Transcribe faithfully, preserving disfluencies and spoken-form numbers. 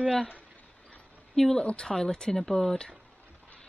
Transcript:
Uh, new little toileting abode.